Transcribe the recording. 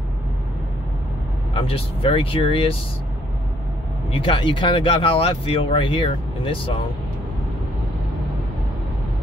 I'm just very curious. You kind of got how I feel right here in this song.